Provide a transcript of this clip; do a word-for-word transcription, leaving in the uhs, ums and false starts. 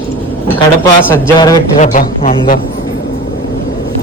కడప సజ్జ పెట్టిరబ్బా మంద.